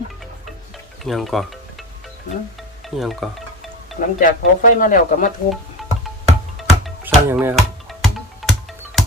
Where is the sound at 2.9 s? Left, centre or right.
Centre.